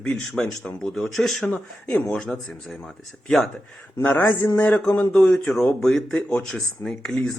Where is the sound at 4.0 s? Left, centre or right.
Left.